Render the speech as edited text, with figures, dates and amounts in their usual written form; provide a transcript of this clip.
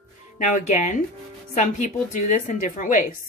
Now again, some people do this in different ways.